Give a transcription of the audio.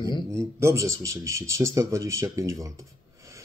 Dobrze słyszeliście, 325 V.